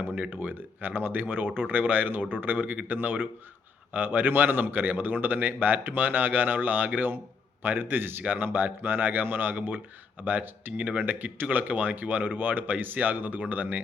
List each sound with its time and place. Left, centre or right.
0.2 s speech: right